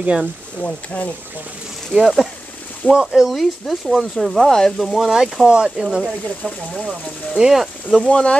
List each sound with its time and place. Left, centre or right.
0.0 s speech: right
0.6 s speech: left
2.9 s speech: centre
3.3 s speech: centre
4.7 s speech: centre
8.0 s speech: centre